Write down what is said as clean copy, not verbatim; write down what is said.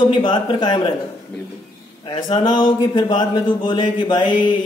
अपनी बात पर कायम रहना। बिल्कुल। ऐसा ना हो कि फिर बाद में तू बोले कि भाई।